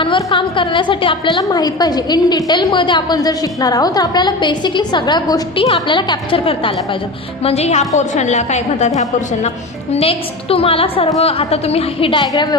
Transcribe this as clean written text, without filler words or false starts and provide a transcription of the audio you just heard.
वर काम करण्यासाठी आपल्याला माहीत पाहिजे. इन डिटेलमध्ये आपण जर शिकणार आहोत तर आपल्याला बेसिकली सगळ्या गोष्टी आपल्याला कॅप्चर करता आल्या पाहिजेत. म्हणजे ह्या पोर्शनला काय म्हणतात, ह्या पोर्शनला. नेक्स्ट तुम्हाला सर्व आता तुम्ही ही डायग्राम.